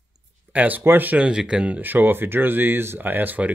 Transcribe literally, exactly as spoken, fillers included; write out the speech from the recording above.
Ask questions, you can show off your jerseys, I ask for